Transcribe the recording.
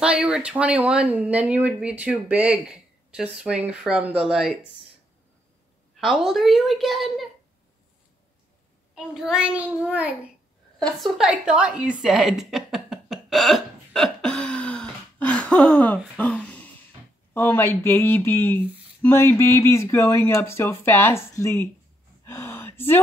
Thought you were 21 and then you would be too big to swing from the lights. How old are you again? I'm 21. That's what I thought you said. Oh, my baby. My baby's growing up so fastly. So